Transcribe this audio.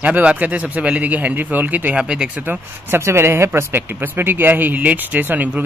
यहाँ पे बात करते हैं सबसे पहले देखिए हेनरी फेयोल की, तो यहाँ पे देख सकते हो सबसे पहले है पर्सपेक्टिव। पर्सपेक्टिव क्या है, he laid stress on improving।